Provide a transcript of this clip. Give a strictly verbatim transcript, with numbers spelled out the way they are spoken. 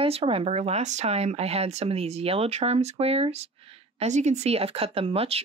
Guys, remember last time I had some of these yellow charm squares. As you can see, I've cut them much